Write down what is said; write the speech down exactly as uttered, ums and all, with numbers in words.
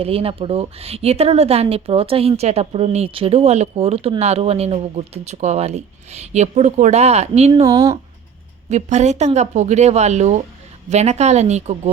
తెలియనప్పుడు, ఇతరులు దాన్ని ప్రోత్సహించేటప్పుడు నీ చెడు వాళ్ళు కోరుతున్నారు అని నువ్వు గుర్తుంచుకోవాలి. ఎప్పుడు కూడా నిన్ను విపరీతంగా పొగిడే వాళ్ళు వెనకాల నీకు.